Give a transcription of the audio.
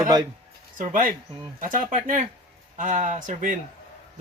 Survive. Survive. At saka partner, Sir Ben,